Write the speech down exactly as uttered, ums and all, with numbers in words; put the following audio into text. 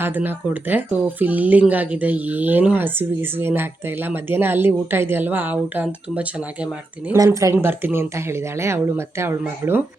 ಅದನ್ನ ಕೊಡ್ದೆ. So filling ಆಗಿದೆ, ಏನು ಹಸಿವು ಗಿಸಿವು ಏನು ಆಗ್ತಾ ಇಲ್ಲ. ಮಧ್ಯಾಹ್ನ ಅಲ್ಲಿ ಊಟ ಇದೆ ಅಲ್ವಾ, ಆ ಊಟ ಅಂತೂ ತುಂಬಾ ಚೆನ್ನಾಗೇ ಮಾಡ್ತೀನಿ. ನನ್ನ ಫ್ರೆಂಡ್ ಬರ್ತೀನಿ ಅಂತ ಹೇಳಿದಾಳೆ, ಅವಳು ಮತ್ತೆ ಅವಳ ಮಗಳು.